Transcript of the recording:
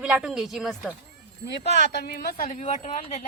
लाटून घ्यायची मस्त. हे पहा, आता मी मसाला बी वाटून आणलेला.